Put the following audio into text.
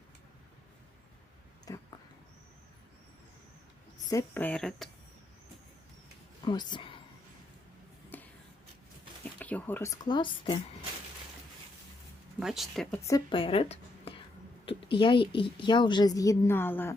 Так, це перед. Ось, як його розкласти. Бачите, оце перед. Тут я вже з'єднала.